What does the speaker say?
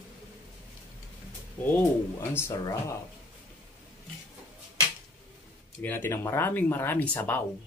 Oh, ang sarap. Lagyan natin ng maraming maraming sabaw.